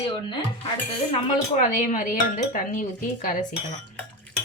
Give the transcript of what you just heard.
ஒன்று. அடுத்தது நம்மளுக்கும் அதே மாதிரியே வந்து தண்ணி ஊற்றி கரைசிக்கலாம்.